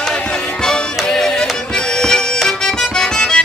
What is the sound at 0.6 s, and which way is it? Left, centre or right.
Music, centre.